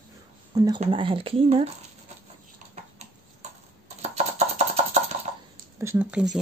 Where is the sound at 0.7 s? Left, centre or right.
Right.